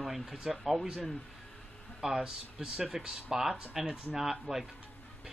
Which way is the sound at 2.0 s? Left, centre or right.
Centre.